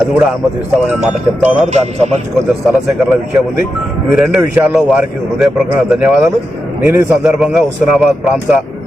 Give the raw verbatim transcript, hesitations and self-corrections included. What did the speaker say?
అది కూడా అనుమతిస్తామనే మాట చెప్తా ఉన్నారు. దానికి సంబంధించి కొంచెం స్థల సేకరణ విషయం ఉంది. ఇవి రెండు విషయాల్లో వారికి హృదయపూర్వకంగా ధన్యవాదాలు. నేను ఈ సందర్భంగా హుస్నాబాద్ ప్రాంత.